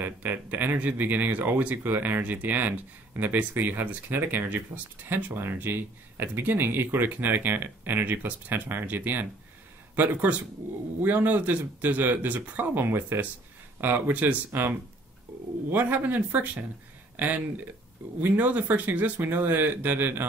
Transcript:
That the energy at the beginning is always equal to energy at the end, and that basically you have this kinetic energy plus potential energy at the beginning equal to kinetic energy plus potential energy at the end. But of course, we all know that there's a problem with this, which is what happened in friction. And we know the friction exists. We know that it